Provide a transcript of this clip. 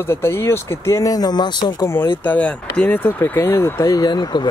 Los detallillos que tiene nomás son como ahorita, vean. Tiene estos pequeños detalles ya en el